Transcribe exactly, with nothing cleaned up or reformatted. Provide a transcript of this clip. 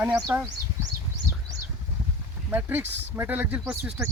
आणि आता मॅट्रिक्स मेटॅलेक्झिल पस्तीस टक्के.